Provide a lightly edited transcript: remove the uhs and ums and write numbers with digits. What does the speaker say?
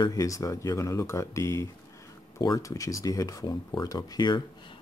Is that you're going to look at the port, which is the headphone port up here.